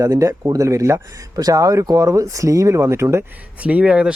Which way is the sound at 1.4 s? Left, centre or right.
Right.